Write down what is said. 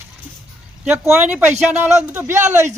તે કોઈ ની પૈસા ના લો તો બે લઈ.